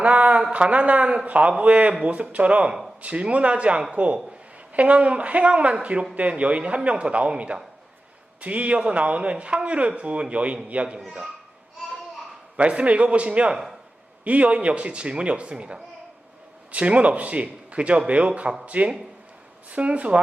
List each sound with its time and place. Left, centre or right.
0.0 s speech: right
11.0 s a man's voice: centre
12.5 s speech: right
13.5 s speech: centre
14.3 s speech: right